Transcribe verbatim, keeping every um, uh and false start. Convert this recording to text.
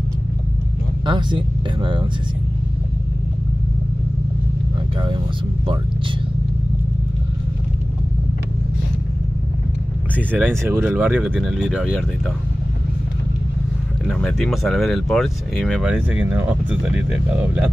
Ah, sí, es nueve once, sí. Acá vemos un Porsche. Sí, será inseguro el barrio que tiene el vidrio abierto y todo. Nos metimos al ver el Porsche y me parece que no vamos a salir de acá doblando.